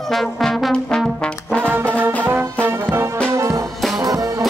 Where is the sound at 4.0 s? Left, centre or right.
Right.